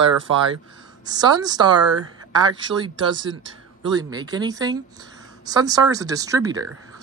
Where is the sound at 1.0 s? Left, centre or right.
Centre.